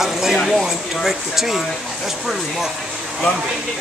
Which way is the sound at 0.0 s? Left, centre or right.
Centre.